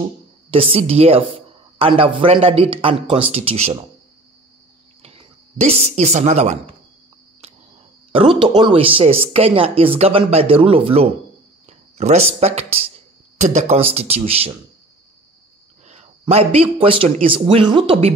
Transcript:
The CDF and have rendered it unconstitutional. This is another one. Ruto always says Kenya is governed by the rule of law, respect to the constitution. My big question is, will Ruto be